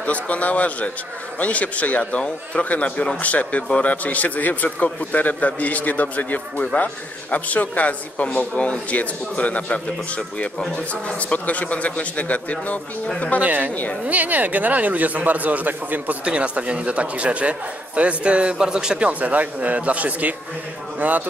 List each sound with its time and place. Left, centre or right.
0.0 s a man's voice: left
13.4 s speech: right
16.3 s speech: right
19.0 s speech: right